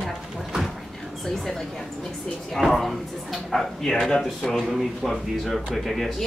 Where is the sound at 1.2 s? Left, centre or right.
Centre.